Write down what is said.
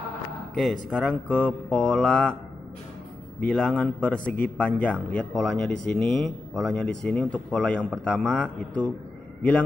Oke, sekarang ke pola bilangan persegi panjang. Lihat polanya di sini. Polanya di sini untuk pola yang pertama itu bilangan.